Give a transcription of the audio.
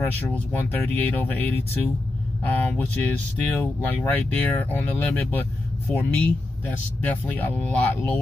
Pressure was 138/82, which is still like right there on the limit, but for me, that's definitely a lot lower.